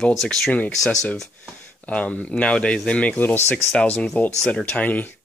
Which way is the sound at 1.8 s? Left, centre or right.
Left.